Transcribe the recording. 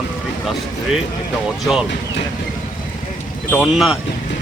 রাষ্ট্রে এটা অচল, এটা অন্যায়।